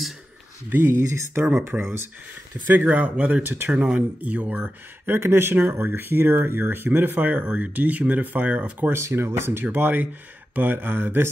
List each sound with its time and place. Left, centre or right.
1.1 s speech: right
2.6 s speech: right
3.4 s speech: right
3.7 s speech: centre
5.1 s speech: right
8.9 s speech: right